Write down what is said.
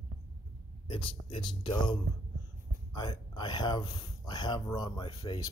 It's dumb. I have her on my face.